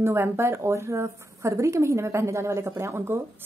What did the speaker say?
नवंबर और फरवरी के महीने में पहने जाने वाले कपड़े हैं उनको।